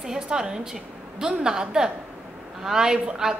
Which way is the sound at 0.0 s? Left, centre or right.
Centre.